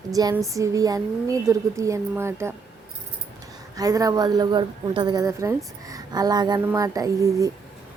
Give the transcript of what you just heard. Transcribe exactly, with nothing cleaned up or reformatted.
Gents ఇవి అన్నీ దొరుకుతాయి అన్నమాట. హైదరాబాద్లో కూడా ఉంటుంది కదా ఫ్రెండ్స్, అలాగనమాట ఇది.